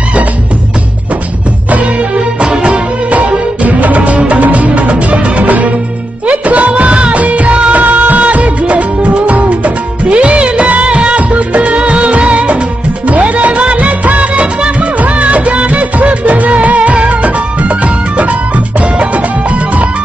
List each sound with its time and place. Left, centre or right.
2.1 s music: right
3.1 s music: right
6.2 s music of bollywood: right
7.7 s music of bollywood: right
13.1 s music: right
14.4 s music of bollywood: right